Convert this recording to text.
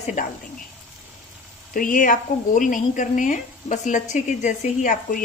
से डाल देंगे। तो ये आपको गोल नहीं करने हैं, बस लच्छे के जैसे ही आपको ये।